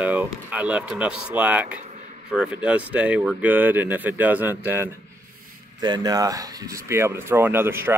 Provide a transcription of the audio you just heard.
So I left enough slack for if it does stay, we're good, and if it doesn't, then you just be able to throw another strap.